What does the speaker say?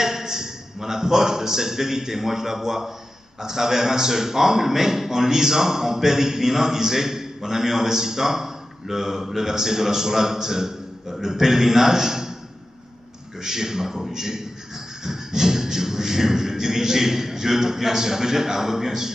Mon approche de cette vérité, moi je la vois à travers un seul angle, mais en lisant, en pérégrinant, disait mon ami en récitant le verset de la sourate, le pèlerinage, que Cheikh m'a corrigé. Je vous jure, je dirigeais, bien sûr, ah oui, bien sûr.